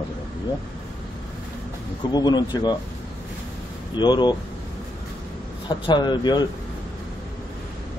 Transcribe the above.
하더라고요. 그 부분은 제가 여러 사찰별.